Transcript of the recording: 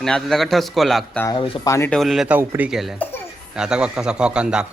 आणि आता त्याका ठसको लागता. असं पाणी ठेवलेलं तर उपडी केल्या. आता बघ कसा खोकान दाख.